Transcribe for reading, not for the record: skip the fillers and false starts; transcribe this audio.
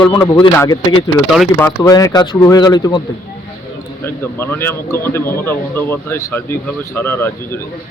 পরিকল্পনা বহুদিন আগের থেকেই ছিল, তাহলে কি বাস্তবায়নের কাজ শুরু হয়ে গেল ইতিমধ্যে? একদম। মাননীয় মুখ্যমন্ত্রী মমতা বন্দ্যোপাধ্যায় সার্বিকভাবে সারা রাজ্য জুড়ে।